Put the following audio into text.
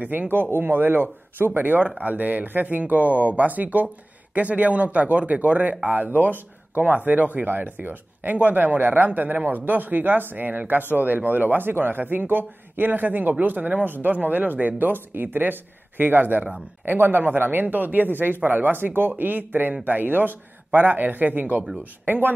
Un modelo superior al del G5 básico, que sería un octa-core que corre a 2,0 GHz. En cuanto a memoria RAM, tendremos 2 GB en el caso del modelo básico, en el G5, y en el G5 Plus tendremos dos modelos de 2 y 3 GB de RAM. En cuanto a almacenamiento, 16 para el básico y 32 para el G5 Plus. En cuanto